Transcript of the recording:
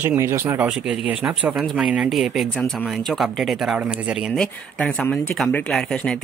మీరు చూస్తున్నారు Kaushik education hub. So friends, మన ఏంటంటే ఏపీ ఎగ్జామ్ సంబంధించి ఒక అప్డేట్ అయితే రావడం అయితే జరిగింది. దానికి సంబంధించి కంప్లీట్ క్లారిఫికేషన్ అయితే.